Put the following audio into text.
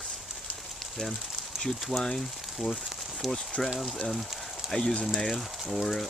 Then jute twine, four strands, and I use a nail or